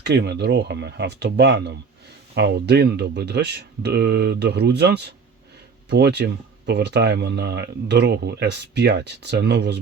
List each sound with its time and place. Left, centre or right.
0.0 s speech: right